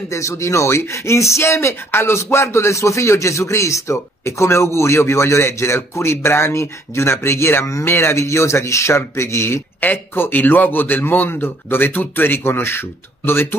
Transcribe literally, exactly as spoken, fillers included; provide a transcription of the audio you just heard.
Su di noi insieme allo sguardo del suo figlio Gesù Cristo. E come augurio vi voglio leggere alcuni brani di una preghiera meravigliosa di Charles Péguy. Ecco il luogo del mondo dove tutto è riconosciuto, dove tutto